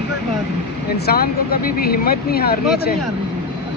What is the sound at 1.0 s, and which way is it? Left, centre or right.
Speech, left.